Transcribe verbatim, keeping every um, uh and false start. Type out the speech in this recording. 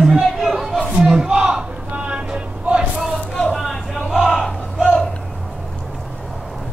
Come on.